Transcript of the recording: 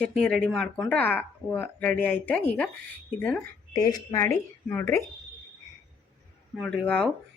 Chutney ready ಮಾಡ್ಕೊಂಡ್ರೆ ready ಆಯ್ತು. ಈಗ ಇದನ್ನು ಟೇಸ್ಟ್ ಮಾಡಿ ನೋಡಿರಿ. ನೋಡಿರಿ, ವಾವ್.